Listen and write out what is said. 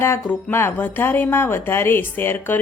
ગ્રુપમાં વધારેમાં વધારે શેર કરજો.